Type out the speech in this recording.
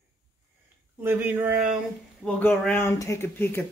Living room. We'll go around, take a peek at